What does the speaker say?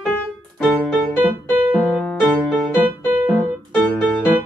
(no speech)